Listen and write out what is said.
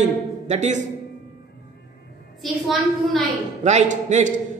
That is 6129. Right. Next.